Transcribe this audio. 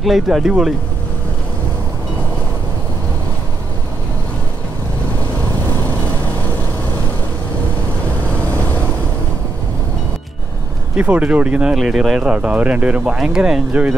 Light അടിപൊളി. ഈ 42 ഓടിക്കുന്ന ലേഡി റൈഡർ ആട്ടോ. അവർ രണ്ടുപേരും ഭയങ്കര എൻജോയ് ചെയ്ത്.